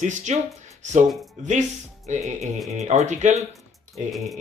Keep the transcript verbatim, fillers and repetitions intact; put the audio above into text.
Assist you. So this uh, uh, article uh,